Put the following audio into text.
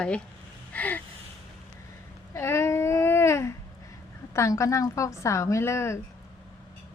เออ ตังก็นั่งเฝ้าสาวไม่เลิก